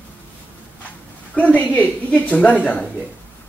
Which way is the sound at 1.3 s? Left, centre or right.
Centre.